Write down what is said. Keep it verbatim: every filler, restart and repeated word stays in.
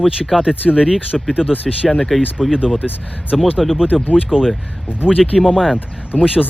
Чекати цілий рік, щоб піти до священника і сповідуватись. Це можна любити будь-коли, в будь-який момент, тому що.